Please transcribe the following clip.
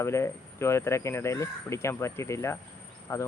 രാവിലെ ജോലി തിരക്കിനിടയിൽ പിടിക്കാൻ പറ്റിയിട്ടില്ല.